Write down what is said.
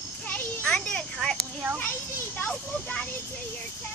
Katie. I'm doing cartwheel. Katie, Noble got into your.